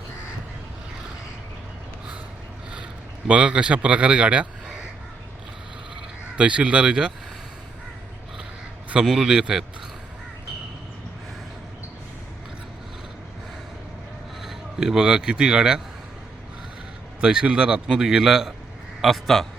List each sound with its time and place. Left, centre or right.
3.2 s a man's voice: centre
6.3 s a man's voice: centre
9.0 s a man's voice: centre
14.4 s speech: centre
17.2 s a man's voice: centre